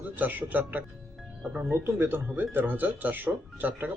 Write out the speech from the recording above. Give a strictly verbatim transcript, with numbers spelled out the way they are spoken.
চারশো চার টাকা। আপনার নতুন বেতন হবে তেরো হাজার চারশো চার টাকা।